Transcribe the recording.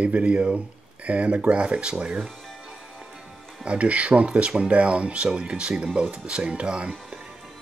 Video and a graphics layer. I just shrunk this one down so you can see them both at the same time.